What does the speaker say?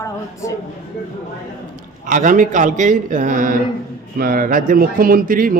হচ্ছে। আগামী কালকেই রাজ্যের মুখ্যমন্ত্রী।